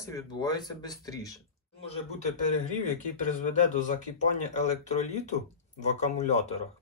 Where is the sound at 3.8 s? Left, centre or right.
Left.